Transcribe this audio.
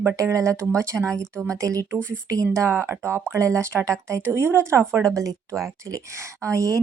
ಬಟ್ಟೆಗಳೆಲ್ಲ ತುಂಬ ಚೆನ್ನಾಗಿತ್ತು. ಮತ್ತು ಇಲ್ಲಿ 250ಯಿಂದ ಟಾಪ್ಗಳೆಲ್ಲ ಸ್ಟಾರ್ಟ್ ಆಗ್ತಾಯಿತ್ತು. ಇವ್ರ ಹತ್ರ ಅಫೋರ್ಡಬಲ್ ಇತ್ತು ಆ್ಯಕ್ಚುಲಿ. ಏನು.